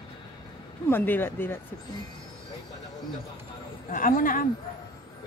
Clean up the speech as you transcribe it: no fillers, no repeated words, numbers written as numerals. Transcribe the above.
Mandilat-dilat si Pin. Ah, amo na, am.